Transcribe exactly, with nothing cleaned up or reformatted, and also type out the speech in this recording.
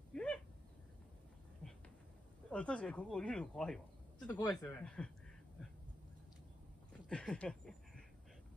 え？あ、確かにここ降りるの怖いわ。ちょっと怖いですよね。